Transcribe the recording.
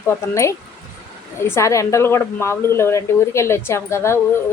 పోతున్నాయి. ఈసారి ఎండలు కూడా మామూలుగా లేవండి. ఊరికి వెళ్ళి వచ్చాము కదా.